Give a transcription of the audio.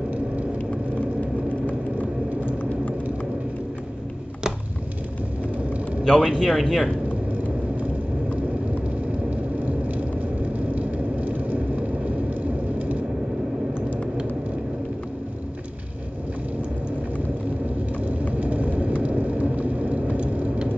Yo, in here, in here.